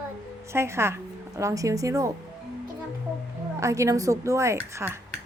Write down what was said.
ใช่ค่ะ ลองชิมสิลูก กินน้ำซุปด้วย อ่ะกินน้ำซุปด้วยค่ะ